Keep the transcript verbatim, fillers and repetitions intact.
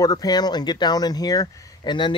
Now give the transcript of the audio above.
Quarter panel and get down in here, and then